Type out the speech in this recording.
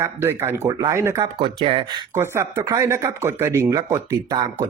ครับด้วยการกดไลค์นะครับ กดแชร์ กด Subscribe นะครับ กดกระดิ่งและกดติดตามกด